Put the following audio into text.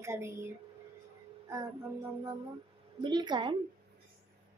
का नहीं है। बिल्ली का है।